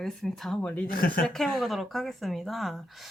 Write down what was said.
알겠습니다. 한번 리딩을 시작해보도록 하겠습니다.